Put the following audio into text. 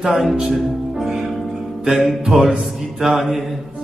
Tańczy ten polski taniec.